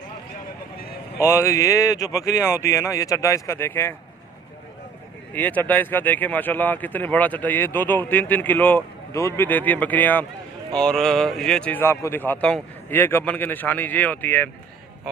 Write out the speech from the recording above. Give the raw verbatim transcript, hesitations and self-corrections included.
और ये जो बकरियां होती है ना, ये चड्डा इसका देखें, ये चड्डा इसका देखें, माशाल्लाह कितनी बड़ा चड्डा। ये दो दो तीन तीन किलो दूध भी देती है बकरियां। और ये चीज़ आपको दिखाता हूँ, ये गब्बन की निशानी ये होती है।